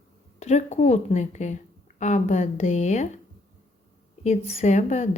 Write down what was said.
Трикутники АБД і СБД.